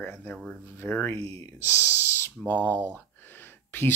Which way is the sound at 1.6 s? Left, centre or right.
Left.